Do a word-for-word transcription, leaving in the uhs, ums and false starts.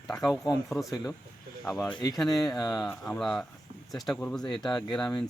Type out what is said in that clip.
টাকাও কম খরচ হইলো। আবার এইখানে আমরা চেষ্টা করব যে এটা গ্রামীণ।